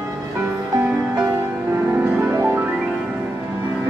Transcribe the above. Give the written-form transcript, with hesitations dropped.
(no speech)